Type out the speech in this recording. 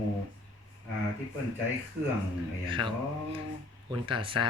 ตี้เปิ้นใจ๊เครื่องอะหยัง ครับ ก็ อุลตราซา